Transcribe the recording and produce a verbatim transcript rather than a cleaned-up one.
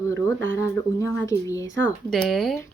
나라를 운영하기 위해서 네.